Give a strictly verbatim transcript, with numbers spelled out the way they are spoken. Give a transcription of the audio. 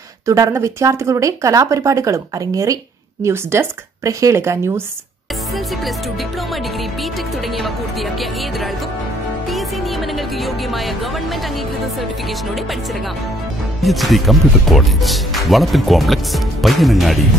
തുടർന്ന് വിദ്യാർത്ഥികളുടെ കലാപരിപാടികളും അരങ്ങേറി. ന്യൂസ് ഡെസ്ക്, പ്രഹേളിക news. S S L C, plus two, diploma, degree, B Tech തുടങ്ങിയവ പൂർത്തിയാക്കിയ ഏതൊരാൾക്കും P S C നിയമനങ്ങൾക്ക് യോഗ്യമായ ഗവൺമെന്റ് അംഗീകൃത സർട്ടിഫിക്കേഷനോടെ പഠിച്ചിറങ്ങാം. H D computer college, Valappil complex, Payyanangadi.